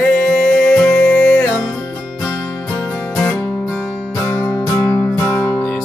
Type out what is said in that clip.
They